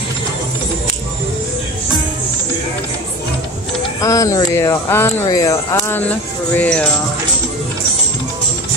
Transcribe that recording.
Unreal, unreal, unreal.